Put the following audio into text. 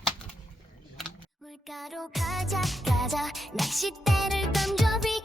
물가로 가자 가자 낚싯대를 던져.